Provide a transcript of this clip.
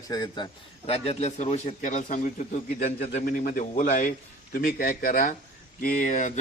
लक्षात घ्यायचा. राज्यातल्या सर्व शेतकऱ्याला सांगू इच्छितो की ज्यांच्या जमिनीमध्ये ओल आहे, तुम्ही काय करा की.